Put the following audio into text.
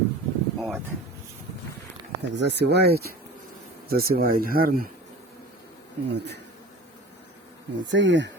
От. Так, засівають, засівають гарно. От. Це є.